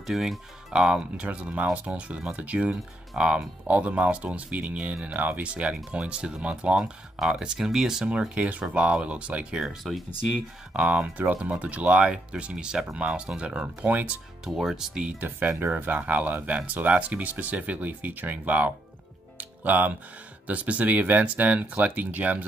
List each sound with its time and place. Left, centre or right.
0.0 s speech: centre
0.7 s speech: centre
8.1 s speech: right
13.8 s speech: right
14.4 s speech: centre
15.0 s speech: right
19.3 s music: right
20.4 s speech: right